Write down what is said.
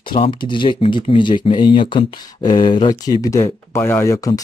Trump gidecek mi gitmeyecek mi? En yakın rakibi de bayağı yakın.